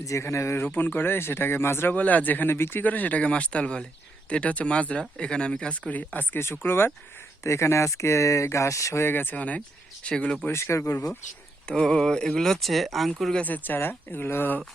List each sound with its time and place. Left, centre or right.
0.0 s speech: left
0.6 s speech: left
2.8 s speech: left
5.9 s speech: left
7.4 s speech: left
9.0 s speech: left
9.3 s speech: left
10.5 s speech: left
11.7 s speech: centre
13.4 s speech: left